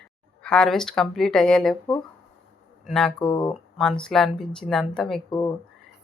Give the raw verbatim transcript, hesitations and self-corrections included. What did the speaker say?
Harvest complete అయ్యేలోపు నాకు మనసులో అనిపించిందంతా మీకు.